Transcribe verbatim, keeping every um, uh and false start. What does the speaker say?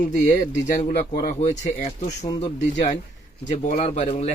দিয়ে ডিজাইনগুলো করা হয়েছে, এত সুন্দর ডিজাইন যে বলার বাইরে। এবং।